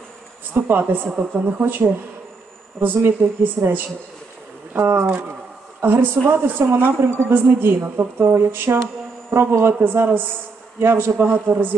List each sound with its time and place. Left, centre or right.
0.5 s a woman's voice: right